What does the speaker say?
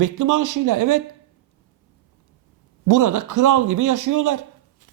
Emekli maaşıyla, evet. Burada kral gibi yaşıyorlar.